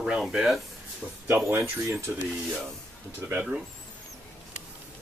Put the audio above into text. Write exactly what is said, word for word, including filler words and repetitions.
Round bed with double entry into the, uh, into the bedroom.